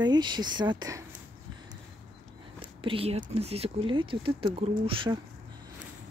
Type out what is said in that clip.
Настоящий сад. Так приятно здесь гулять. Вот это груша.